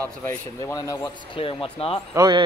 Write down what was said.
Observation. They want to know what's clear and what's not. Oh, yeah.